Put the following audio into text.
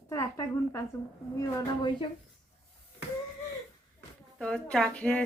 তোর একটা গুণ পাচ্ছ, মুই না বইছ। তো চা খেয়ে।